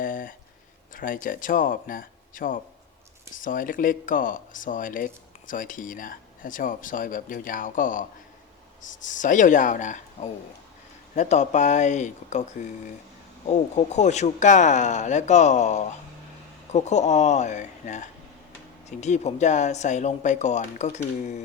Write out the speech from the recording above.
ใครจะชอบนะ ชอบ ซอยเล็กๆ ก็ซอยเล็กซอยถี่นะ ถ้าชอบซอยแบบยาวๆก็ ซอยยาวๆนะ โอ้ และต่อไปก็คือ โอ้ cocoa sugar แล้วก็ cocoa oil นะ สิ่งที่ผมจะใส่ลงไปก่อนก็คือ